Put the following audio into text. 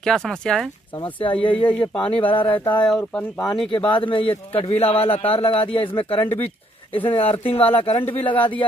क्या समस्या है? समस्या यही है, ये पानी भरा रहता है और पानी के बाद में ये कटवीला वाला तार लगा दिया, इसमें करंट भी, इसने अर्थिंग वाला करंट भी लगा दिया।